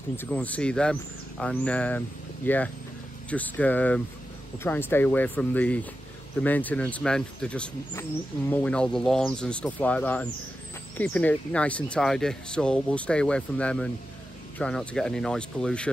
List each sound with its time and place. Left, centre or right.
0.2 s speech: centre